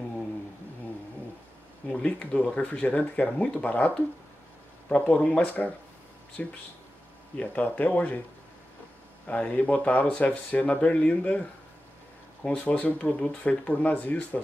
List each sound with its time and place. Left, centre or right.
1.9 s speech: centre
9.3 s speech: centre
12.4 s speech: centre